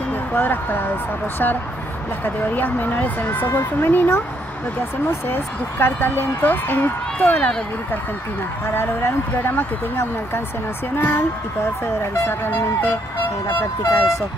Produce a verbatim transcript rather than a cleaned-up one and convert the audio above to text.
De jugadoras para desarrollar las categorías menores en el softball femenino, lo que hacemos es buscar talentos en toda la República Argentina para lograr un programa que tenga un alcance nacional y poder federalizar realmente eh, la práctica del softball.